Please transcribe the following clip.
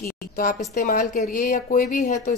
तो आप इस्तेमाल करिए, या कोई भी है तो।